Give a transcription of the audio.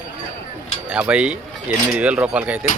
58,000 రూపాయలకైతే.